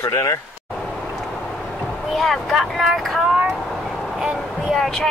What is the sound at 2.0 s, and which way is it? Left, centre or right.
Speech, centre.